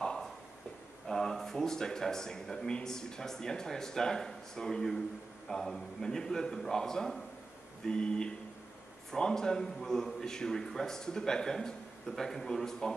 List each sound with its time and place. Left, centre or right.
1.0 s speech: centre